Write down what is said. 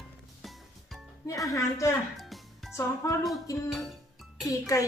นี่อาหารจ้ะ สองพ่อลูกกินปีกไก่